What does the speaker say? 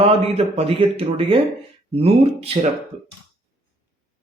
காலாதீத பதிகத்தினுடைய நூற்சிறப்பு.